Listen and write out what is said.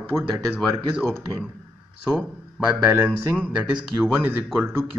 Output, that is work, is obtained. So by balancing, that is Q1 is equal to